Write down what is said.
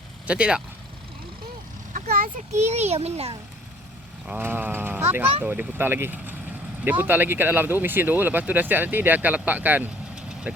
Cantik tak? Cantik. Aku rasa kiri yang menang. Ah, tengok tu, dia putar lagi. Dia putar lagi kat dalam tu mesin tu, lepas tu dah siap nanti dia akan letakkan.